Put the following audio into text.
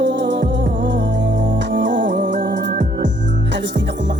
Halos di na.